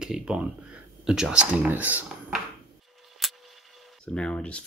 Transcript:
Keep on adjusting this. So now I just